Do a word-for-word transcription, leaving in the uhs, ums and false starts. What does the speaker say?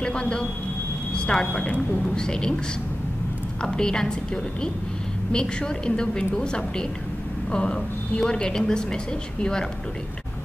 Click on the start button, go to settings, update and security. Make sure in the Windows update uh, you are getting this message, you are up to date.